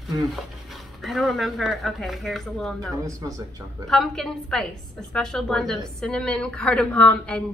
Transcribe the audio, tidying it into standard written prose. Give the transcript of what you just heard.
I don't remember. Okay, here's a little note. It smells like chocolate. Pumpkin spice, a special blend of cinnamon, cardamom, and